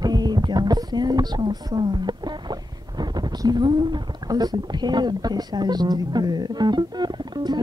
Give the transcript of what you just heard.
D'anciennes chansons qui vont au superbe paysage du bleu.